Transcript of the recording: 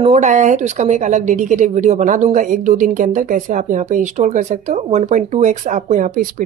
Node आया है तो इसका मैं एक अलग डेडिकेटेड वीडियो बना दूंगा 1-2 दिन के अंदर, कैसे आप यहाँ पे इंस्टॉल कर सकते हो। 1.2x आपको यहाँ पे स्पीड।